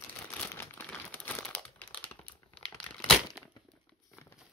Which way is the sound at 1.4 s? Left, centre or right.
Centre.